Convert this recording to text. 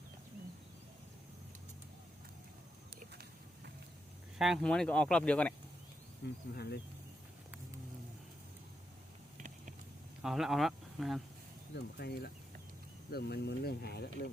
ข้างหัวนี่ก็ออกรอบเดียวกันเนี่ย มาหันเลย เอาละเอาละนะ เริ่มใครนี่ละ เริ่มมันมึนเริ่มหายแล้วเริ่ม